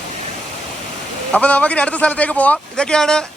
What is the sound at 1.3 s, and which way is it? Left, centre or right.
Speech, centre.